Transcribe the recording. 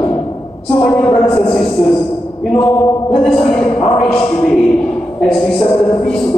So my dear brothers and sisters, let us be encouraged today as we celebrate the Feast of the